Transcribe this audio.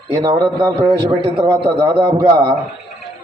ఈ నవరత్నాలు ప్రవేశపెట్టిన తర్వాత దాదాపుగా.